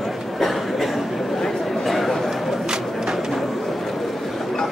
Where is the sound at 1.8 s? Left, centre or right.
Centre.